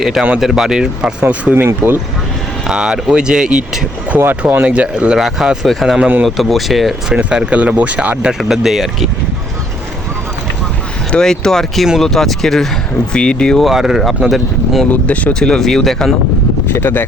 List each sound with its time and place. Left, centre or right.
0.0 s speech: centre
1.2 s speech: right
2.6 s speech: centre
4.2 s speech: right; by 6.9 s centre
7.1 s speech: centre
8.3 s speech: centre
11.1 s speech: centre
13.7 s speech: centre
14.8 s speech: centre
16.6 s speech: left